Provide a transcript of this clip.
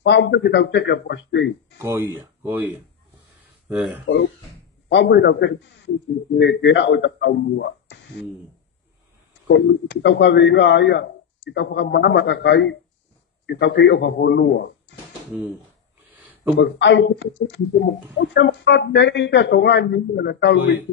Fakaʻamu pē ke tau teke ʻa Poasi. Ko ia, ko ia. Ē. Fakaʻamu pē ke tau teke ke aʻu ʻetau taumuʻa. Ko ʻetau kaveinga ia, ke tau fakamaama kakai, ke tau kei ʻofa fonua. Ko e ʻalu ko e Temokilati lelei pē ʻa Tonga ni, naʻe talu mei